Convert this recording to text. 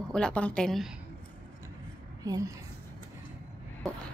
Wala pang 10. Ayan.